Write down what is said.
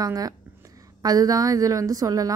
அதுதான் இதில் வந்து சொல்லலாம்.